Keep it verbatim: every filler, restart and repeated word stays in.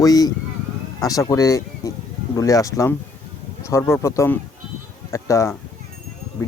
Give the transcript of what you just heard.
ওই আশা করে ডুলে আসলাম। সর্বপ্রথম একটা।